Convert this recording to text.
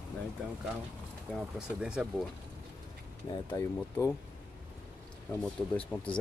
Né? Então o carro tem uma procedência boa, né? Tá aí o motor, é um motor 2.0.